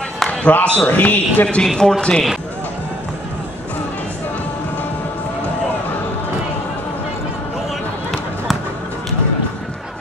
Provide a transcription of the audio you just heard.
Prosser, Heat, 15-14.